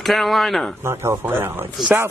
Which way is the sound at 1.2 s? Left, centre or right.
Right.